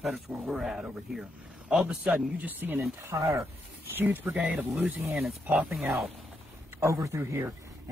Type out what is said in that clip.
Confederates where we're at over here. All of a sudden, you just see an entire huge brigade of Lusignans popping out over through here.